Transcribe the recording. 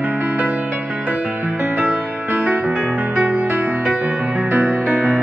(no speech)